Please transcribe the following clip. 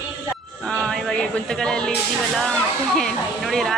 ಇವಾಗ ಗುಂತಕಲ್ಲಲ್ಲಿ ಇದೀವಲ್ಲ, ಮತ್ತು ನೋಡಿ.